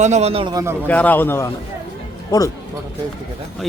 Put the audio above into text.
കയറാവുന്നതാണ്. കൊടു.